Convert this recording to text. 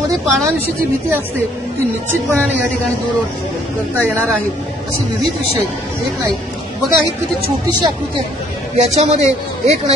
मध्ये पाण्याविषयीची भीती असते ती निश्चितपणाने या ठिकाणी दूर करता येणार आहे. असे विविध विषय एक नाही. बघा, ही किती छोटीशी आकृती आहे, याच्यामध्ये एक नाही.